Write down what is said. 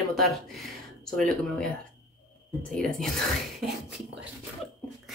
Votar sobre lo que me voy a seguir haciendo en mi cuerpo.